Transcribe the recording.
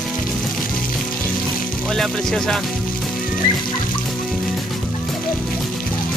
Hola, preciosa.